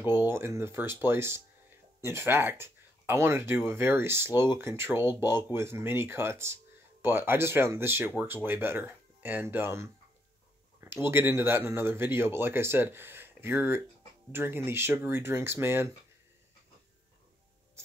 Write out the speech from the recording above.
Goal in the first place. In fact, I wanted to do a very slow, controlled bulk with mini cuts, but I just found that this shit works way better. And we'll get into that in another video, but like I said, if you're drinking these sugary drinks, man,